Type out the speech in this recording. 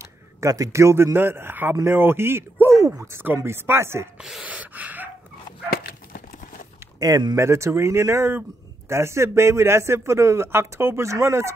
Got the Gilded Nut Habanero Heat. Woo! It's gonna be spicy. And Mediterranean herb. That's it, baby. That's it for the October's Runners.